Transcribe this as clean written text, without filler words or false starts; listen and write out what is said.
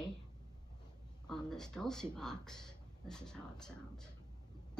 On this DulciVox, this is how it sounds.